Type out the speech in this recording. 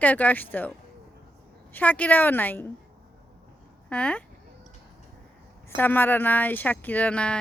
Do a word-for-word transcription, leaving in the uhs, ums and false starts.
একা আসছো? শাকিরাও নাই। হ্যাঁ, সামারা নাই, শাকিরা নাই।